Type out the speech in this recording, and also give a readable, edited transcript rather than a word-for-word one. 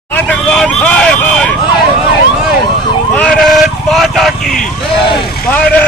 आतंकवाद हाय हाय, भारत माता की, भारत।